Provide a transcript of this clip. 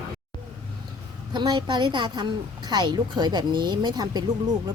ทำไมปาริดาทำไข่ลูกเขยแบบนี้ไม่ทำเป็นลูกๆแล้ว